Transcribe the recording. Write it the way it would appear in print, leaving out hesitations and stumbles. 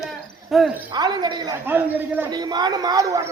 ஆளும் கிடைக்கல. ஆளும் கிடைக்கல. நீங்க மாடு.